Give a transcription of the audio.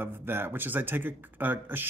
That, which is I take a